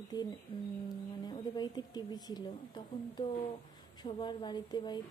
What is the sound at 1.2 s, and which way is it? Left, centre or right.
Speech, centre.